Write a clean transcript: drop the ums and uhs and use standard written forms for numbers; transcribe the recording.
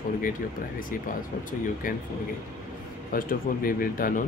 Forget your privacy password, so you can forget. First of all, we will turn on.